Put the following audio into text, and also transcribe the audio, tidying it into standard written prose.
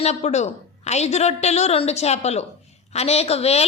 అయినప్పుడు 5 రొట్టెలు 2 చేపలు అనేక వేల.